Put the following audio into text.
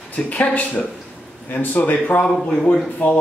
to catch them. And so they probably wouldn't fall